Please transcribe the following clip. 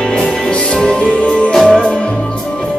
The city.